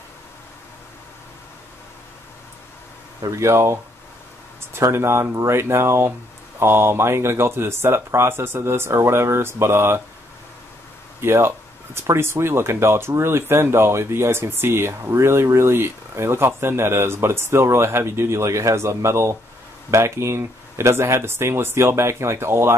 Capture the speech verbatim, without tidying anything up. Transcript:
There we go. It's turning on right now. Um, I ain't gonna go through the setup process of this or whatever, but uh, yeah, it's pretty sweet looking though. It's really thin though, if you guys can see. Really, really, I mean, look how thin that is, but it's still really heavy duty. Like, it has a metal backing. It doesn't have the stainless steel backing like the old